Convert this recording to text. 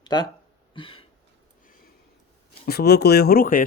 Та? Особливо, коли його рухаєш.